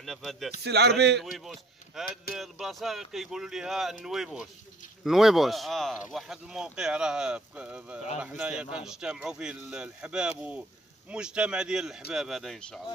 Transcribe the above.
حنا في هاد السي العربي. النويبوس، هاد البلاصة كيقولوا ليها النويبوس. نويبوس. واحد الموقع راه حنايا كنجتمعوا فيه الحباب ومجتمع ديال الحباب هذا ان شاء الله.